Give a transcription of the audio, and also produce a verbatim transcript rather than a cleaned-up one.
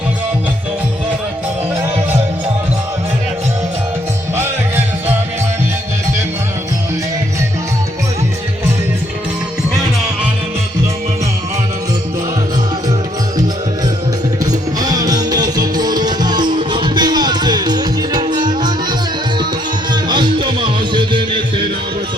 संसार करा. बाळगेल स्वामी म्हणे देते म्हणा. मना आनंदत, मना आनंदत, आनंद सद्गुरु नाम जपती वाचे. अष्टमहासिद्धीने तेरा.